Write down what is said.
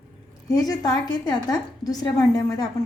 हे जे ताक आहे ते आता दुसऱ्या भांड्यामध्ये आपण.